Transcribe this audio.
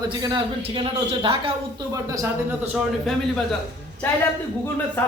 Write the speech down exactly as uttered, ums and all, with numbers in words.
ঠিকানা আসবেন, ঠিকানাটা হচ্ছে ঢাকা উত্তর বাড্ডা স্বাধীনতা সরণি ফ্যামিলি বাজার। চাইলে আপনি গুগল ম্যাপ।